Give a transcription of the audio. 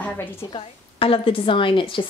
Ready to go. I love the design, it's just